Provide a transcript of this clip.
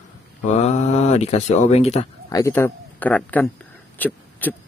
Wah, dikasih obeng kita. Ayo kita keratkan. Cup, cup.